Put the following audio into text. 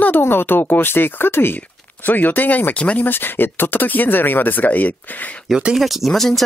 な動画を投稿していくかという、そういう予定が今決まりました。撮った時現在の今ですが、予定がイマジンチャ